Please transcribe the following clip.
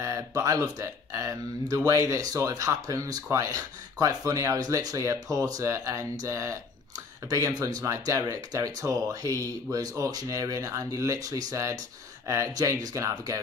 But I loved it. The way that it sort of happened was quite funny. I was literally a porter, and a big influence of my Derek Tor, he was auctioneering, and he literally said, James is going to have a go.